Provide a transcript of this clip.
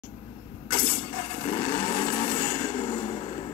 (no speech)